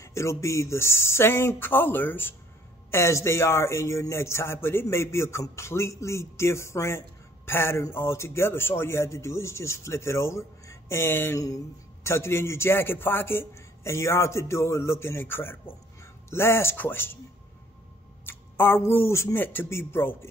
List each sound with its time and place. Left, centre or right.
0.0 s speech: left
2.9 s speech: left
11.3 s speech: left
18.2 s speech: left
19.3 s speech: left